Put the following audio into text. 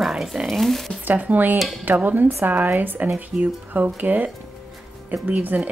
Rising. It's definitely doubled in size, and if you poke it, it leaves an